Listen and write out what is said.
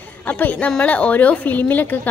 അപ്പോൾ നമ്മൾ ഓരോ ഫിലിമിലൊക്കെ.